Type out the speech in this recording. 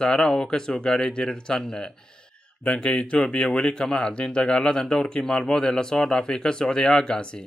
Khasaara oo kasoo gaadhay diriirtan. Dhanka Itoobiya weli kama hadlin dagaaladan dhowrkii maalmood ee lasoo dhaafay ka socday aaggaasi.